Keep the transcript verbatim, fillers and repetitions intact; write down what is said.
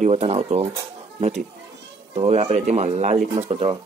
પરિવર્તન આવતો નથી. તો હવે આપણે તેમાં લાલ લિટમસ પત્ર.